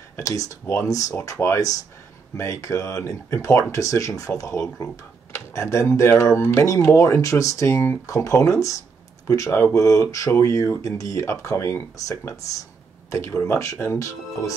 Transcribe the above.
at least once or twice make an important decision for the whole group. And then there are many more interesting components, which I will show you in the upcoming segments. Thank you very much, and I will